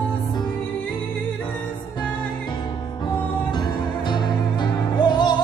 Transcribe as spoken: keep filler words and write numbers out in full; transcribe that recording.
Sweetest name on earth.